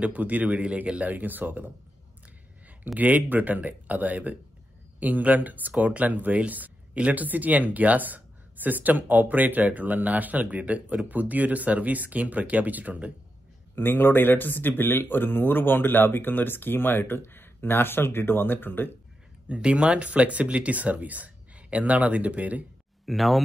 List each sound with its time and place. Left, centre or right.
0.0 s speech: right
3.0 s speech: right
13.7 s speech: left
19.5 s speech: right
23.0 s speech: centre